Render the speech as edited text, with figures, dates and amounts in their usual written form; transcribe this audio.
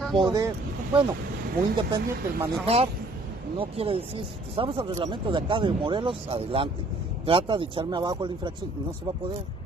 Poder, bueno, muy independiente, el manejar no quiere decir, si te sabes el reglamento de acá de Morelos, adelante. Trata de echarme abajo la infracción, no se va a poder.